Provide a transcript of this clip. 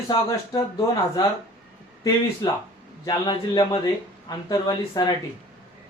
August 2023ला Jalna जिल्ह्यामध्ये अंतरवाली सराटी.